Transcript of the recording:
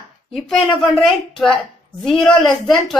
இப்போ என்ன பண்றேன்? 0 less than.